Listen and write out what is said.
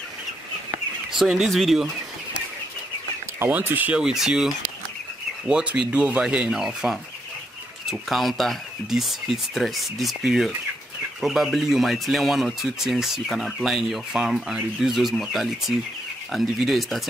So in this video, I want to share with you what we do over here in our farm to counter this heat stress, this period. Probably you might learn one or two things you can apply in your farm and reduce those mortality. And the video is starting.